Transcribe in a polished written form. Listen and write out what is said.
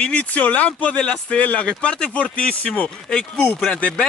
Inizio lampo della Stella che parte fortissimo e Q prende bene.